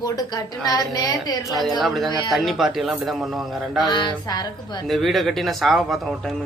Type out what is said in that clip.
போட்டு கட்டுனாருனே தெரியல. அதெல்லாம் அப்படிதாங்க. தண்ணி பார்ட்டி எல்லாம் அப்படிதான் பண்ணுவாங்க. ரெண்டாவது சரக்கு இந்த வீடை கட்டி நான் சாவை பார்த்தேன் ஒரு டைம்.